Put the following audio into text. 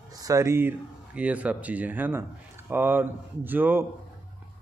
शरीर, ये सब चीज़ें, है ना। और जो।